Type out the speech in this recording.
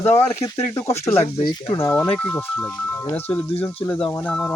যাওয়ার ক্ষেত্রে একটু কষ্ট লাগবে, একটু না অনেকই কষ্ট লাগবে। এরা চলে, দুইজন চলে যাওয়া মানে আমার।